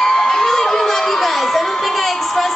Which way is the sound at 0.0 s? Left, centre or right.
Centre.